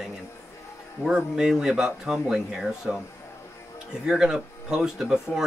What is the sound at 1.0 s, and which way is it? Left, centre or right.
Speech, centre.